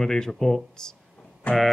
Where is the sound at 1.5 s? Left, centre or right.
Left.